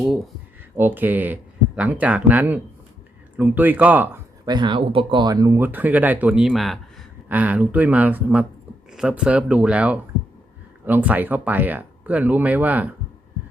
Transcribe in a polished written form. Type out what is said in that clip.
โอเค หลังจากนั้น ลุงตุ้ยก็ไปหาอุปกรณ์ ลุงตุ้ยก็ได้ตัวนี้มา ลุงตุ้ยมา search ดูแล้ว ลองใส่เข้าไปอ่ะ เพื่อนรู้ไหมว่า